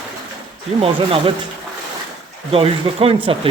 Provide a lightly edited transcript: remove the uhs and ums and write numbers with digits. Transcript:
I może nawet dojść do końca tej.